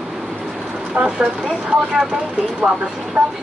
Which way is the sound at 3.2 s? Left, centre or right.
Right.